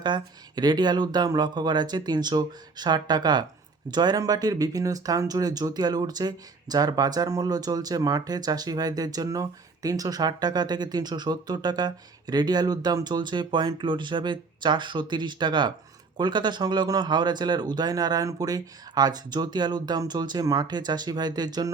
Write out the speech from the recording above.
টাকা। রেডি আলুর দাম লক্ষ্য করা যাচ্ছে 360 টাকা। জয়রামবাটির বিভিন্ন স্থান জুড়ে জ্যোতি আলু উঠছে, যার বাজার মূল্য চলছে মাঠে চাষি ভাইদের জন্য 360 টাকা থেকে 370 টাকা। রেডি আলুর দাম চলছে পয়েন্ট লোড হিসাবে 430 টাকা। কলকাতা সংলগ্ন হাওড়া জেলার উদয়নারায়ণপুরে আজ জ্যোতি আলুর দাম চলছে মাঠে চাষি ভাইদের জন্য।